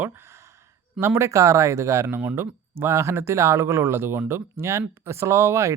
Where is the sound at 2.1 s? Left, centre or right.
Centre.